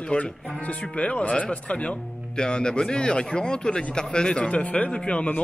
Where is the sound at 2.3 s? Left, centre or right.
Left.